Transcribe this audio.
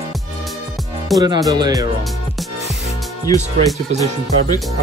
Put another layer on. Use spray to position fabric.